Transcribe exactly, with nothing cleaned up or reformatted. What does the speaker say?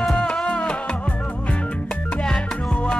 That no.